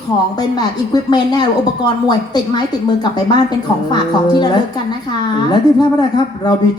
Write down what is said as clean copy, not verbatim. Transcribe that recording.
ของเป็นแบบ equipment เนี่ยหรืออุปกรณ์มวยติดไม้ติดมือกลับไปบ้านเป็นของฝากของที่ระลึกกันนะคะ และที่พลาดไม่ได้ครับ เรามี